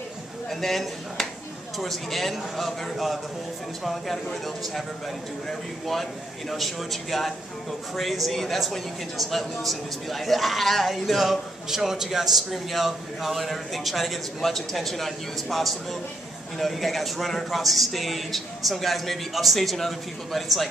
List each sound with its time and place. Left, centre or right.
0.5 s a man's voice: centre